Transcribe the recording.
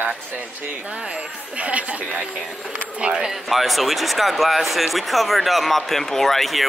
Accent too. Nice. I'm just kidding, I can't. All right. All right, so we just got glasses. We covered up my pimple right here.